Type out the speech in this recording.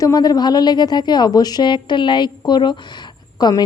তোমাদের ভালো লেগে থাকে অবশ্যই একটা লাইক করো, কমেন্ট।